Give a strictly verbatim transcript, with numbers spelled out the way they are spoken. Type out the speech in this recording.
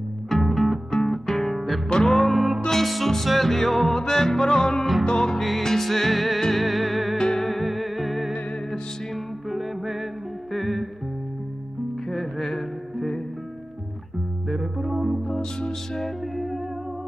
De pronto sucedió, de pronto quise simplemente quererte. De pronto sucedió.